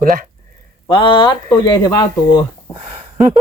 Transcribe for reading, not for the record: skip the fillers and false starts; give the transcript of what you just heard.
คุณละ ปาดตัวใหญ่เถอะบ้าตัว